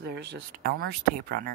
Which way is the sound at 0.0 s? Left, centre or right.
Right.